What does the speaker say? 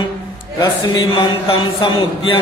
रश्मिमन्तं समुद्यं।